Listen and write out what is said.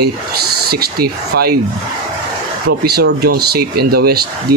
65. Professor Jones Safe in the West.